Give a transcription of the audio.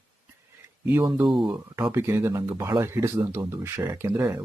ಈ ಒಂದು ಟಾಪಿಕ್ ಏನಿದೆ, ನಂಗೆ ಬಹಳ ಹಿಡಿಸಿದಂಥ ಒಂದು ವಿಷಯ. ಯಾಕೆಂದರೆ